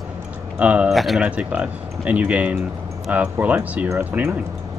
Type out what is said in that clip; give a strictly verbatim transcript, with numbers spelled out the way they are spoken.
Uh, and then I take five. And you gain uh, four life, so you're at twenty-nine.